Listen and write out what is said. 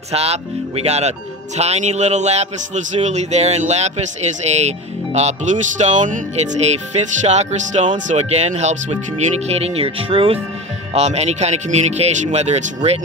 Top, we got a tiny little lapis lazuli there, and lapis is a blue stone. It's a fifth chakra stone, so again, helps with communicating your truth. Any kind of communication, whether it's written.